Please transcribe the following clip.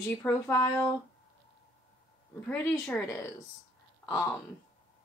Profile. I'm pretty sure it is.